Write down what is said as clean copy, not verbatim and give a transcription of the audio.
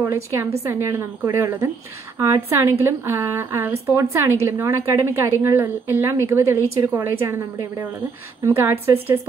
College campus തന്നെയാണ് നമുക്കിവിടെ ഉള്ളത്. ആർട്സ് ആണെങ്കിലും സ്പോർട്സ് ആണെങ്കിലും നോൺ അക്കാഡമിക് കാര്യങ്ങളിലെല്ലാം മികവ് തെളിയിച്ചൊരു കോളേജാണ് നമ്മുടെ ഇവിടെ ഉള്ളത്. നമുക്ക് ആർട്സ് ഫെസ്റ്റ്,